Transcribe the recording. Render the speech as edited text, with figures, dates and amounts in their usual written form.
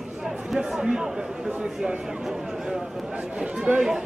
Merci.